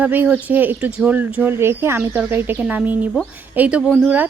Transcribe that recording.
এভাবেই হচ্ছে একটু ঝোল ঝোল রেখে আমি তরকারিটাকে নামিয়ে নিব। এই তো বন্ধুরা।